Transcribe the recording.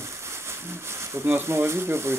Тут у нас новое видео будет.